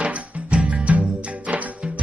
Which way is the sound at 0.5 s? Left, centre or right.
Right.